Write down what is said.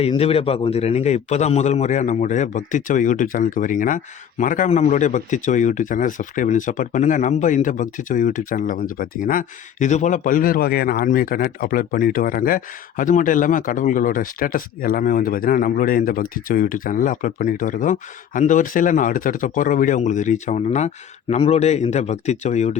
இந்த வீடியோ பார்க்க வந்து நீங்கள் இப்போ தான் முதல் முறையாக நம்முடைய பக்திச்சவை யூடியூப் சேனலுக்கு வரீங்கன்னா மறக்காமல் நம்மளுடைய பக்திச்சவை யூடியூப் சேனலை சப்ஸ்கிரைப் பண்ணி சப்போர்ட் பண்ணுங்கள். நம்ம இந்த பக்திச்சவை யூடியூப் சேனலில் வந்து பார்த்தீங்கன்னா இது போல் பல்வேறு வகையான ஆன்மீக கண்டென்ட் அப்லோட் பண்ணிட்டு வராங்க. அது மட்டும் இல்லாமல் கடவுள்களோட ஸ்டேட்டஸ் எல்லாமே வந்து பார்த்தீங்கன்னா நம்மளுடைய இந்த பக்திச்சவை யூடியூப் சேனலில் அப்லோட் பண்ணிக்கிட்டு வரதும். அந்த வரிசையில் நான் அடுத்தடுத்த போடுற வீடியோ உங்களுக்கு ரீச் ஆகணும்னா நம்மளுடைய இந்த பக்திச்சவை யூடியூப்.